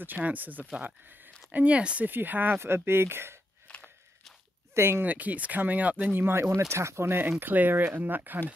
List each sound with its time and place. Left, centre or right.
0.0 s speech: right
1.5 s speech: right
2.0 s speech: right
2.6 s speech: right
3.7 s walk: left
4.7 s speech: right
5.0 s speech: right
6.1 s speech: right